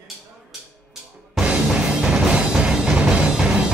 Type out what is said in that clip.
(no speech)